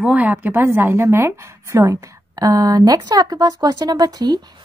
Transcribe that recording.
वो है आपके पास xylem and phloem. Next है आपके पास क्वेश्चन नंबर 3।